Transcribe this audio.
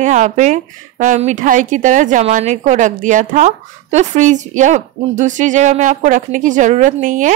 यहाँ पे मिठाई की तरह जमाने को रख दिया था। तो फ्रिज या दूसरी जगह में आपको रखने की ज़रूरत नहीं है।